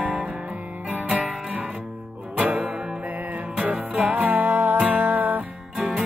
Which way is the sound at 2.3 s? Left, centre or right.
Right.